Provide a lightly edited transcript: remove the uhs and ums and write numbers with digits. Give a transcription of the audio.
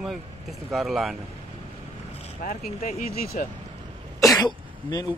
त्यस्तो गाह्रो लागेन। पार्किङ त इजी छ। मेन।